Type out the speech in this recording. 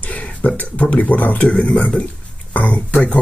But probably what I'll do in a moment, I'll break off.